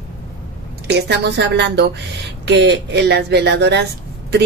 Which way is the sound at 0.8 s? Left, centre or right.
Right.